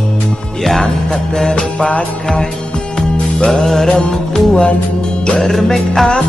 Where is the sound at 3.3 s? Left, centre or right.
Left.